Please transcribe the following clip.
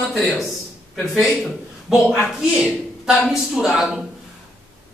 3. Perfeito? Bom, aqui está misturado.